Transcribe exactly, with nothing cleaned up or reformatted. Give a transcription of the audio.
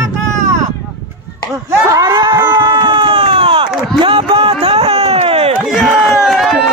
अरे क्या बात है।